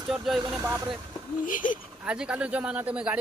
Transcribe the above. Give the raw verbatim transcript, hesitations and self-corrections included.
ଆଶ୍ଚର୍ଯ୍ୟ ହେଇଗନି, ବାପରେ। ଆଜିକାଲିର ଜମାନା ମୁଇଁ ଗାଡ଼ି।